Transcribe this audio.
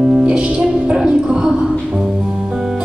Ještě pro nikoho.